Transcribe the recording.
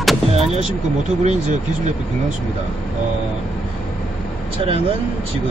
네, 안녕하십니까. 모토브레인즈 기술대표 김광수입니다. 차량은 지금